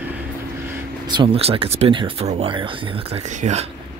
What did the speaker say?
This one looks like it's been here for a while. It looks like, yeah.